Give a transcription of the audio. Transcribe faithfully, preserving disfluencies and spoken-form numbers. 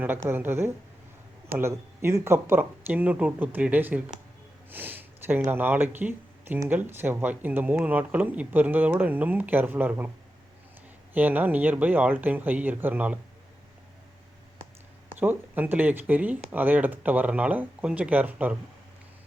நடக்கிறதுன்றது நல்லது. இதுக்கப்புறம் இன்னும் two to three days இருக்குது, சரிங்களா? நாளைக்கு, திங்கள், செவ்வாய் இந்த மூணு நாட்களும் இப்போ இருந்ததை விட இன்னமும் கேர்ஃபுல்லாக இருக்கணும். ஏன்னா nearby all time high இருக்கிறனால. So monthly expiry அதே இடத்துக்கிட்ட வர்றதுனால கொஞ்சம் கேர்ஃபுல்லாக இருக்கும்.